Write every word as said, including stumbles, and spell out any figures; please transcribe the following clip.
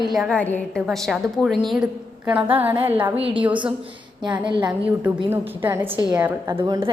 കാര്യമായിട്ട്. പക്ഷെ അത് പുഴുങ്ങിയെടുക്കണതാണ് എല്ലാ വീഡിയോസും ഞാനെല്ലാം യൂട്യൂബിൽ നോക്കിയിട്ടാണ് ചെയ്യാറ്. അതുകൊണ്ട്.